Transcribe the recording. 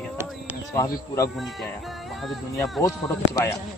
गया था, वहाँ भी पूरा घूम के आया, वहाँ भी दुनिया बहुत फोटो खिंचवाया।